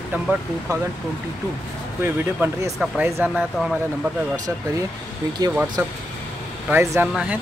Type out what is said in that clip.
सितंबर 2022 को ये वीडियो बन रही है। इसका प्राइस जानना है तो हमारे नंबर पर व्हाट्सएप करिए, क्योंकि ये व्हाट्सएप प्राइस जानना है।